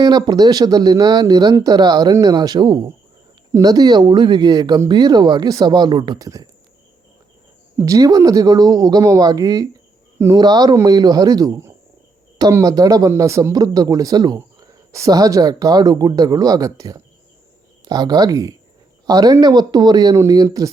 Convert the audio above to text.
ಪ್ರದೇಶದಲ್ಲಿನ ನಿರಂತರ ಅರಣ್ಯನಾಶವು ನದಿಯ ಉಳುವಿಗೆ ಗಂಭೀರವಾಗಿ ಸವಾಲೊಡ್ಡುತ್ತಿದೆ. ಜೀವನದಿಗಳು ಉಗಮವಾಗಿ ನೂರಾರು ಮೈಲು ಹರಿದು ತಮ್ಮ ದಡವನ್ನು ಸಮೃದ್ಧಗೊಳಿಸಲು ಸಹಜ ಕಾಡು ಗುಡ್ಡಗಳು ಅಗತ್ಯ. ಹಾಗಾಗಿ ಅರಣ್ಯ ಒತ್ತುವರಿಯನ್ನು ನಿಯಂತ್ರಿಸಿ.